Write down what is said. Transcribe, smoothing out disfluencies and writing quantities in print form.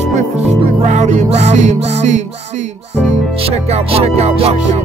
Swiftly, the Rowdy MC. Check out my.